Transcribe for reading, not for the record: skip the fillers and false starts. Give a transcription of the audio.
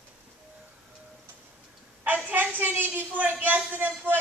Attention EB4 guests and employees.